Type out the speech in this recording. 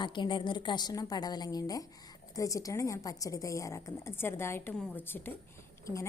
ബാക്കിയുണ്ടായിരുന്നൊരു കഷണം പടവലങ്ങയുണ്ട്, അത് വെച്ചിട്ടാണ് ഞാൻ പച്ചടി തയ്യാറാക്കുന്നത്. അത് ചെറുതായിട്ട് മുറിച്ചിട്ട് ഇങ്ങനെ.